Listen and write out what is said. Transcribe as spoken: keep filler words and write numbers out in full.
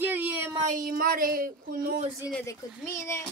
El e mai mare cu nouă zile decât mine.